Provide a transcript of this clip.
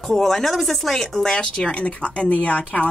Cool. I know there was a sleigh last year in the calendar.